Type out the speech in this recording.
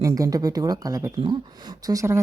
నేను గంట పెట్టి కూడా కలబెట్టను. చూసారు.